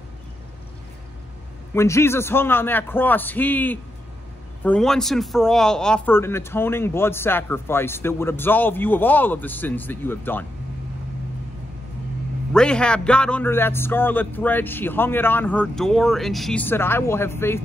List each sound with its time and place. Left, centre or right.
1.7 s a man's voice: centre
12.5 s speech: centre